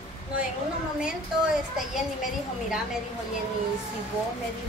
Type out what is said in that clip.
No, en un momento, Jenny me dijo, mira, me dijo Jenny, si vos, me dijo,